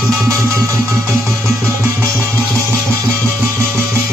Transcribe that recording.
(no speech)